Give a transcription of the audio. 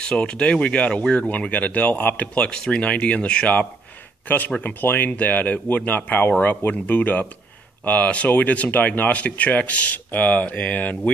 So today we got a weird one. We got a Dell Optiplex 390 in the shop. Customer complained that it would not power up, wouldn't boot up. So we did some diagnostic checks, and we